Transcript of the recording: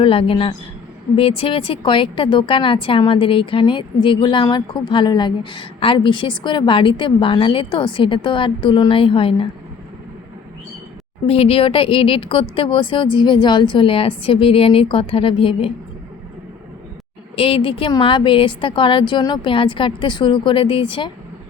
লাগে না। বেছে বেছে কয়েকটা দোকান আছে আমাদের এইখানে যেগুলো আমার খুব ভালো লাগে, আর বিশেষ করে বাড়িতে বানালে তো সেটা তো আর তুলনাই হয় না। ভিডিওটা এডিট করতে বসেও জিভে জল চলে আসছে বিরিয়ানির কথাটা ভেবে। এইদিকে মা বেরেস্তা করার জন্য পেঁয়াজ কাটতে শুরু করে দিয়েছে।